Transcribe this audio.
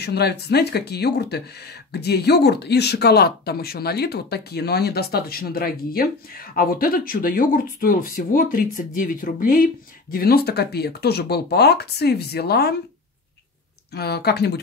Еще нравятся, знаете, какие йогурты, где йогурт и шоколад там еще налит, вот такие, но они достаточно дорогие. А вот этот чудо-йогурт стоил всего 39 рублей 90 копеек. Тоже был по акции, взяла. Как-нибудь.